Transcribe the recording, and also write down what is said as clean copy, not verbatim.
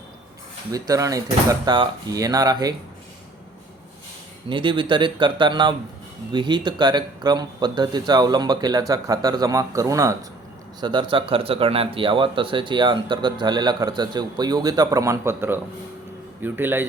वितरण इथे करता येणार आहे. निधी वितरित करताना विहित कार्यक्रम पद्धतीचा अवलंब केल्याचा खातरजमा करूनच सदरचा खर्च करण्यात यावा. तसेच या अंतर्गत झालेल्या खर्चाचे उपयोगिता प्रमाणपत्र, युटिलायझेशन.